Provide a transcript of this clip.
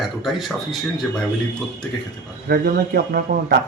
এতটাই সাফিসিয়েন্ট যে ফ্যামিলির প্রত্যেকে খেতে পারে। এটার জন্য কি আপনার কোনো টাকা?